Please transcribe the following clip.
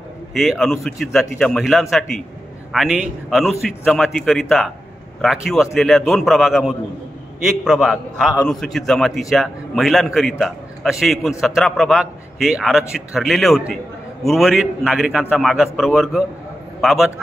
हे अनुसूचित जातीच्या महिलांसाठी आणि अनुसूचित जमातीकरिता राखीव असलेल्या दोन प्रभागामधून एक प्रभाग हा अनुसूचित जमातीच्या महिलांकरिता असे एकूण 17 प्रभाग हे आरक्षित ठरलेले होते. उर्वरित नागरिकांचा मागास प्रवर्ग बाबत.